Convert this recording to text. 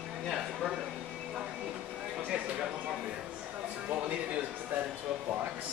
Yeah, perfect. Okay, so I got one more for you. So what we'll need to do is put that into a box.